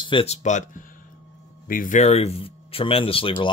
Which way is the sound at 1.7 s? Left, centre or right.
Left.